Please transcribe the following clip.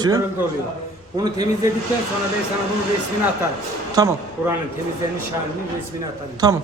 Pırıltı oluyor. Bunu temizledikten sonra ben sana bunun resmini atarım. Tamam. Buranın temizlenmiş halinin resmini atarım. Tamam.